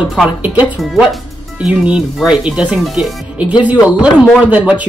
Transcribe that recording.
Product. It gets what you need right. It doesn't get, it gives you a little more than what you